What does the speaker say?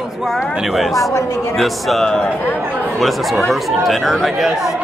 Anyways, this, what is this, rehearsal dinner, I guess?